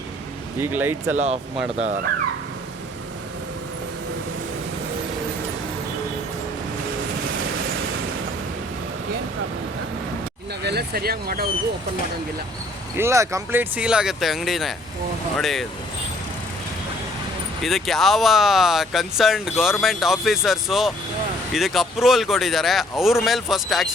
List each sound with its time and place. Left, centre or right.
0.6 s speech: centre
1.1 s speech: right
10.6 s speech: right
13.0 s speech: centre
17.6 s speech: centre